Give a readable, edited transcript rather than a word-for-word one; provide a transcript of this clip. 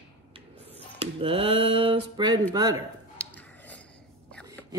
Loves bread and butter.